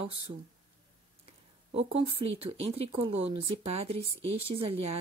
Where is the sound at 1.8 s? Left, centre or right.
Centre.